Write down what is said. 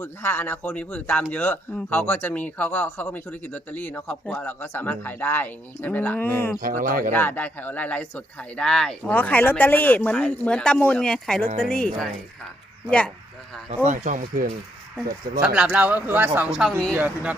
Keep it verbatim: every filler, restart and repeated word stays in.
ถ้าอนาคตมีผู้ติดตามเยอะ อืม เขาก็จะมีเขาก็เขาก็มีธุรกิจลอตเตอรี่เนาะครอบครัวเราก็สามารถขายได้อย่างนี้ใช่ไหมล่ะ อืม ขายออนไลน์ก็ได้ ก็ต่อยอดได้ขายออนไลน์ไลฟ์สดขายได้ อ๋อขายลอตเตอรี่เหมือนเหมือนตามนไงขายลอตเตอรี่ ใช่ค่ะ อย่า นะคะ เราสร้างช่องเมื่อคืนเสร็จเรียบร้อย สำหรับเราก็คือว่าสองช่องนี้ พี่นัท